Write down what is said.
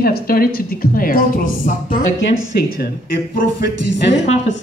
Have started to declare contre Satan against Satan et prophétiser and prophesy.